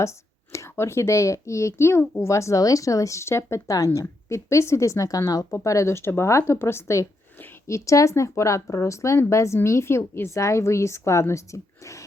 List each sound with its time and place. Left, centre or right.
0.0 s speech: left